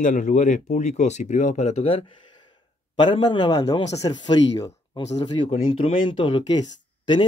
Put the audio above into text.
Los lugares públicos y privados para tocar. Para armar una banda, vamos a hacer frío. Vamos a hacer frío con instrumentos, lo que es. Tener.